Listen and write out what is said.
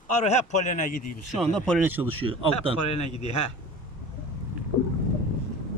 Arı hep polene gidiyor bu Şu anda polene çalışıyor alttan. Hep polene gidiyor he.